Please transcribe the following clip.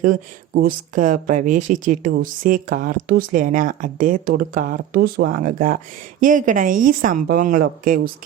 ഗുസ്ക പ്രവേശിച്ചിട്ട് ഉസ്സെ കാർത്തൂസ് ലേന, അദ്ദേഹത്തോട് കാർത്തൂസ് വാങ്ങുക. ഈ ഘടന, ഈ സംഭവങ്ങളൊക്കെ.